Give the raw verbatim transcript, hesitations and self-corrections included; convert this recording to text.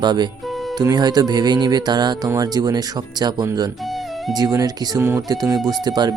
পাবে। তুমি হয়তো ভেবেই নিবে তারা তোমার জীবনের সবচেয়ে আপনজন। জীবনের কিছু মুহূর্তে তুমি বুঝতে পারবে।